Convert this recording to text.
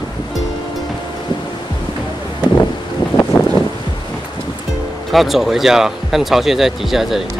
他要走回家了，他们巢穴在底下这里。